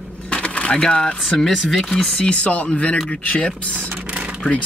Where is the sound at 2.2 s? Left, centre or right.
Left.